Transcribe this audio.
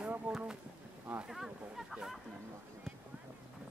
Nej, det går det stærkt den anden vej.